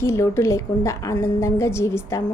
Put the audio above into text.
లోటు లేకుండా ఆనందంగా జీవిస్తాము.